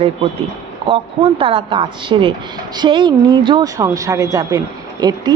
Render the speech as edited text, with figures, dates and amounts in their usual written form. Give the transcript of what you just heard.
প্রতি। কখন তারা কাজ সেরে সেই নিজ সংসারে যাবেন, এটি।